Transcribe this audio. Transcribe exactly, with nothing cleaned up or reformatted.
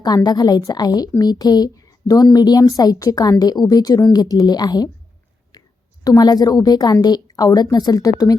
कांदा घालायचा आहे. मी इथे दोन मीडियम साईजचे कांदे उभे चिरून घेतलेले आहे. तुम्हाला जर उभे कांदे आवडत नसेल तर तुम्ही.